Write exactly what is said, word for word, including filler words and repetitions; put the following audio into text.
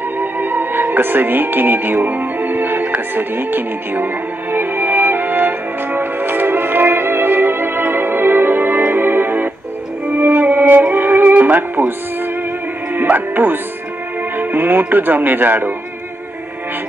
कसरी किनिदियो, कसरी किनिदियो। माघ पुस, माघ पुस मुटु जम्ने जाडो।